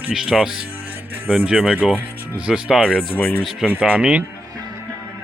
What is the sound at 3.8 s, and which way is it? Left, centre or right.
Speech, centre.